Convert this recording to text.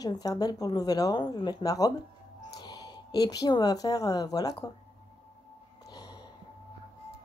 Je vais me faire belle pour le nouvel an, je vais mettre ma robe. Et puis on va faire, voilà quoi.